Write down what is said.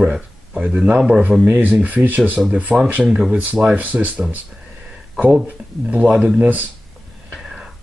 By the number of amazing features of the functioning of its life systems: cold-bloodedness,